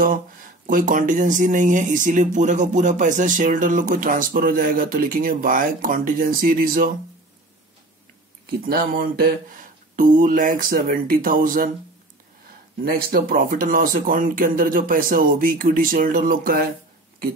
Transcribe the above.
कोई कॉन्टीजेंसी नहीं है, इसीलिए पूरा का पूरा पैसा शेयर होल्डर लोग को ट्रांसफर हो जाएगा। तो लिखेंगे bye contingency reserve. कितना अमाउंट है? 2,70,000। Next profit and loss account के अंदर जो पैसा है वो भी equity share holder लोग का है।